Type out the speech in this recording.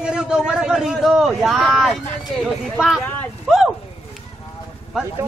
Rito, marap ka rito. Yan. Yung sipak. Woo!